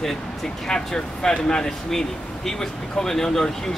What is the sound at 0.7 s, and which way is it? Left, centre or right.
Speech, centre.